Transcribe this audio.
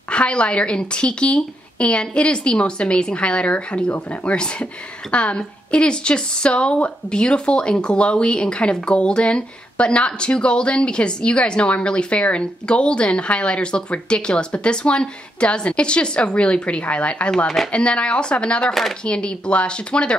Highlighter in Tiki, and it is the most amazing highlighter. How do you open it? Where is it? It is just so beautiful and glowy and kind of golden, but not too golden because you guys know I'm really fair and golden highlighters look ridiculous, but this one doesn't. It's just a really pretty highlight. I love it. And then I also have another Hard Candy blush. It's one of their